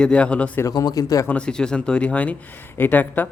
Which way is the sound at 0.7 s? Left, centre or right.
Left.